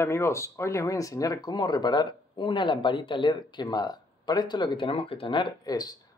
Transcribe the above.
Amigos, hoy les voy a enseñar cómo reparar una lamparita LED quemada. Para esto lo que tenemos que tener es